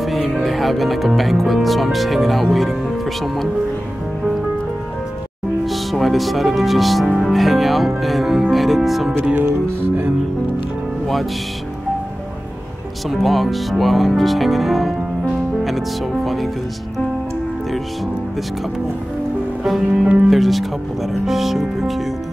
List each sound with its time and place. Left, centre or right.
0.0 s speech: centre
5.7 s speech: centre
9.3 s music: right
13.1 s speech: centre
20.2 s speech: centre